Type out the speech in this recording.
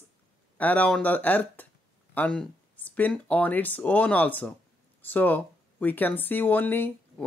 around the earth and spin on its own also. So we can see only.